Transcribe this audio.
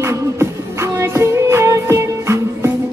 我只要见。